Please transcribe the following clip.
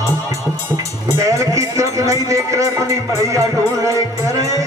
महल की तरफ नहीं देख रहे, अपनी मढ़ैया ढूंढ रहे, कह रहे।